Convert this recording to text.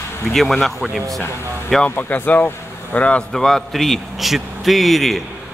Где мы находимся? Я вам показал. Раз, два, три, четыре.